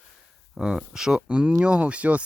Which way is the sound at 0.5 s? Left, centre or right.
Centre.